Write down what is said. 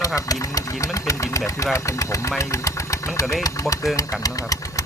นาะครับดินมันเป็นดินแบบที่ว่าเป็นถมใหม่มันก็เลยบ่เกิงกันเนาะครับ